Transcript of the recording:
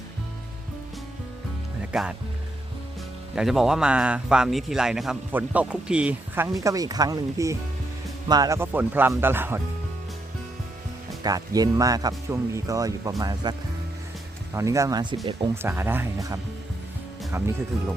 บรรยากาศ อยากจะบอกว่ามาฟาร์มนี้ทีไรนะครับ ฝนตกทุกที ครั้งนี้ก็เป็นอีกครั้งหนึ่งที่มาแล้วก็ฝนพรำตลอด อากาศเย็นมากครับ ช่วงนี้ก็อยู่ประมาณสัก ตอนนี้ก็ประมาณ 11 องศาได้นะครับ นะครับ นี่ก็คือโรง